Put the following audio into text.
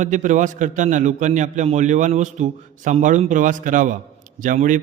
मध्ये प्रवास करताना लोकांनी आपल्या मौल्यवान वस्तू सांभाळून प्रवास करावा, ज्यामुळे.